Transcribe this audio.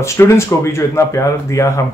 Students को भी जो इतना प्यार दिया हम।